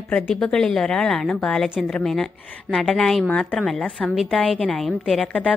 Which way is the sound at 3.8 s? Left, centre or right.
Left.